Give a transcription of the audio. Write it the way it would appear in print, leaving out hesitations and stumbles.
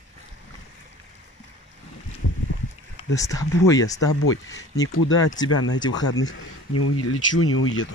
Да с тобой я, с тобой. Никуда от тебя на этих выходных не улечу, не уеду.